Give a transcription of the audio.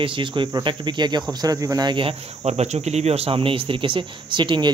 इस चीज़ को प्रोटेक्ट भी किया गया, खूबसूरत भी बनाया गया है और बच्चों के लिए भी। और सामने इस तरीके से सिटिंग।